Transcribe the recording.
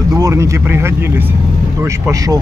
Дворники пригодились. Дождь пошел.